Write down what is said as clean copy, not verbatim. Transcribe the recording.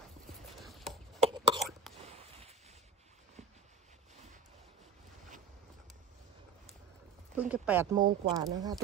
เพิ่งจะ8 โมงกว่านะคะ